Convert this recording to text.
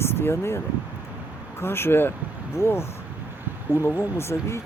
Християнини. Каже Бог у Новому Завіті.